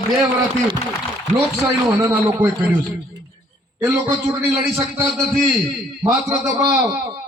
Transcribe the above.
2 વર્ષથી લોકશાહીનું હનન આ લોકોએ કર્યું છે. એ લોકો ચૂંટણી લડી શકતા જ નથી, માત્ર દબાવ.